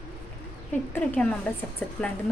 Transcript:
അപ്പോൾ ഇത്രയൊക്കെയാണ് നമ്മുടെ സെറ്റ് പ്ലാന്റ് എന്ന്.